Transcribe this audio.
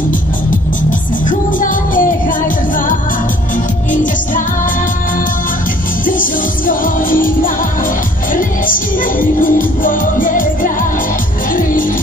Ta sekunda niechaj trwa, idziesz tak, tysiąc koni gra, rytm silników w głowie gra. Rytm.